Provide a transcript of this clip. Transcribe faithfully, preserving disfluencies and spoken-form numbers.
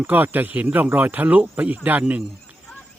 ก็จะเห็นร่องรอยทะลุไปอีกด้านหนึ่ง